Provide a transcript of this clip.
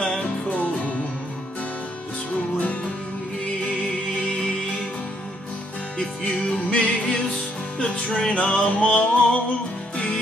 Back home this way. If you miss the train I'm on,